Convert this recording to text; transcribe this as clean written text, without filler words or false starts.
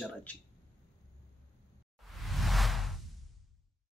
Radji.